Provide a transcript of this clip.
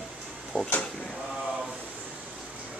Poultry feed.